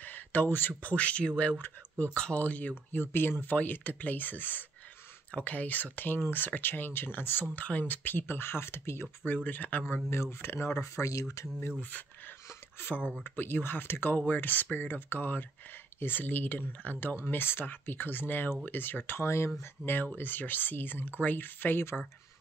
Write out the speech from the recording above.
Those who pushed you out will call you. You'll be invited to places. Okay, so things are changing, and sometimes people have to be uprooted and removed in order for you to move forward. But you have to go where the Spirit of God is leading, and don't miss that, because now is your time, now is your season. Great favor